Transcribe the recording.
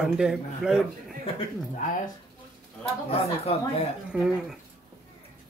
Ndeh blơ.